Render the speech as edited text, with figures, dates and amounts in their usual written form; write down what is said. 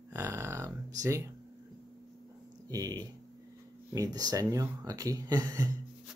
Sí. Y mi diseño aquí.